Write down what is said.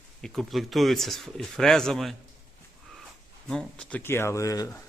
І комплектуються з фрезами. Ну, то таке, але.